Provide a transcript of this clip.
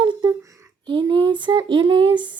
ಎಲೆ.